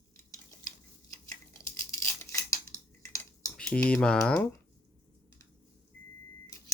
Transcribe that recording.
피망.